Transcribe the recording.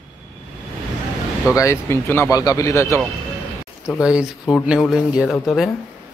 તો ગાઈસ, પિંચુના બાલ કાપી લીધા. ચલો, તો ગાઈસ, ફ્રૂટને એવું લઈને ઘેર આવતા રહ્યા.